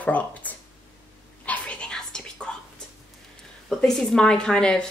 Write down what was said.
Cropped. Everything has to be cropped. But this is my kind of